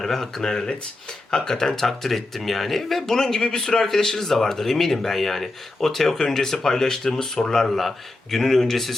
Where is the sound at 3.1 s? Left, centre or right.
Left.